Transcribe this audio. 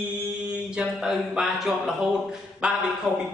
អញ្ចឹងទៅបាទជាប់រហូតបាទវាខុសពី។